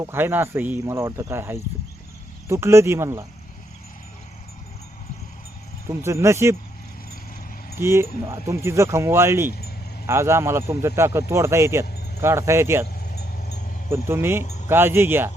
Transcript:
आहे ना असं ही मला वाटतं काय हायचं तुटलं ती म्हणला. तुमचं नशीब की तुमची जखम वाळली. आज आम्हाला तुमचं टाकं तोडता येतात, काढता येतात, पण तुम्ही काळजी घ्या.